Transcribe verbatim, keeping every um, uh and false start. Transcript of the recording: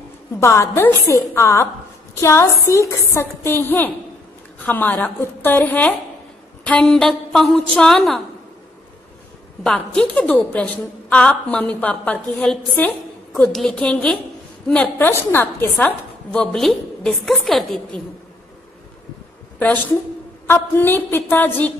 बादल से आप क्या सीख सकते हैं? हमारा उत्तर है ठंडक पहुंचाना। बाकी के दो प्रश्न आप मम्मी पापा की हेल्प से खुद लिखेंगे। मैं प्रश्न आपके साथ वर्बली डिस्कस कर देती हूँ। प्रश्न, अपने पिताजी।